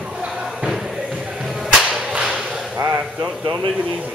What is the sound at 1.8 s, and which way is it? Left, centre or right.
Whip, centre.